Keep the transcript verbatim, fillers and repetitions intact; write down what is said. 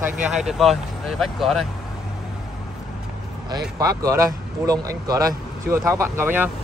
Thanh nghe hay tuyệt vời. Đây vách cửa đây. Đấy, khóa cửa đây, bu lông anh cửa đây, chưa tháo vặn các bác nhá.